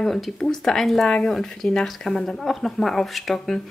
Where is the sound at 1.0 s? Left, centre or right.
Centre.